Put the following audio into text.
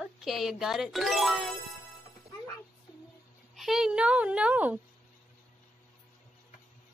Okay, you got it right. Hey, no, no.